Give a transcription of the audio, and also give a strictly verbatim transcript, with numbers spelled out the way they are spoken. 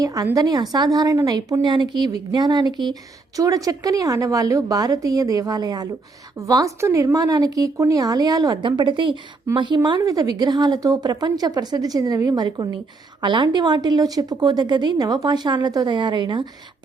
అందని అసాధారణ నైపుణ్యానికి, విజ్ఞానానికి చూడచక్కని ఆనవాళ్లు భారతీయ దేవాలయాలు. వాస్తు నిర్మాణానికి కొన్ని ఆలయాలు అద్దం పడితే, మహిమాన్విత విగ్రహాలతో ప్రపంచ ప్రసిద్ధి చెందినవి మరికొన్ని. అలాంటి వాటిల్లో చెప్పుకోదగ్గది నవపాషాణాలతో తయారైన.